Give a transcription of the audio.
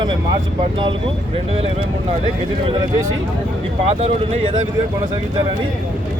మార్చి 14, 2023 నాడే గెజిట్ విడుదల చేసి ఈ పాత రోడ్డుని యథావిధిగా కొనసాగించాలని.